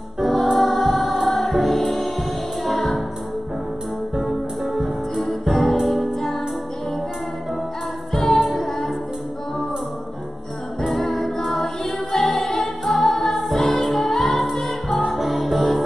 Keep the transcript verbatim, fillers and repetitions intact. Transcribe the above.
Gloria. To the town of David, a Savior has been born. The miracle you waited for, a Savior has been born, and he's